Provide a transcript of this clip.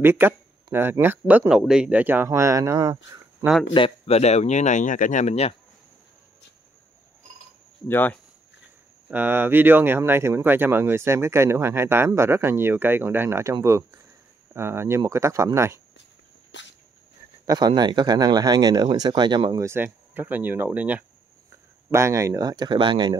Biết cách ngắt bớt nụ đi để cho hoa nó đẹp và đều như này nha cả nhà mình nha. Rồi, video ngày hôm nay thì mình quay cho mọi người xem cái cây nữ hoàng 28 và rất là nhiều cây còn đang nở trong vườn, như một cái tác phẩm này. Tác phẩm này có khả năng là 2 ngày nữa mình sẽ quay cho mọi người xem, rất là nhiều nụ đây nha. 3 ngày nữa, chắc phải 3 ngày nữa.